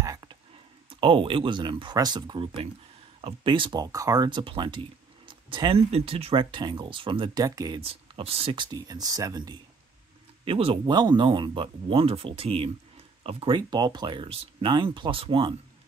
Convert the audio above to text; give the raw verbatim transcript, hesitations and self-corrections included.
Packed. Oh, it was an impressive grouping of baseball cards aplenty. Ten vintage rectangles from the decades of sixty and seventy. It was a well-known but wonderful team of great ball players, nine plus one.